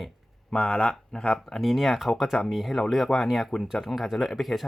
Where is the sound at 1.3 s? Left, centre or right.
Centre.